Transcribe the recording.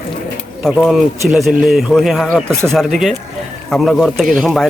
তখন চিল্লাচিল্লি হই হই হা করতেছে চারিদিকে। আমরা ঘর থেকে যখন বাইরে।